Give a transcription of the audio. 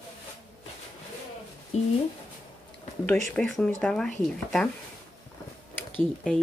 E dois perfumes da La Rive, tá? Que é